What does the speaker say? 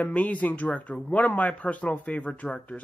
Amazing director, one of my personal favorite directors.